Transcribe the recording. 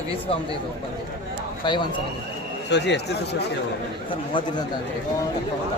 VC ಫಾರ್ಮ್ದು ಇದು ಬಂದು 517 ಇದೆ. ಸೊಸಿ ಎಷ್ಟು ದಿವಸ ಸೊಸಿ ಅವು? ಸರ್, 30 ದಿನದ ಅಂತ.